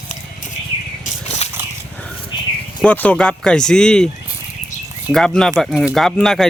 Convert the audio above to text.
কত গাব খাইছি, গাব না খাই।